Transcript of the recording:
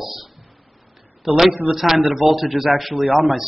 The length of the time that a voltage is actually on my